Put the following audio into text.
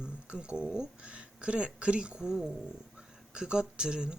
끊고 그래 그리고 그것들은.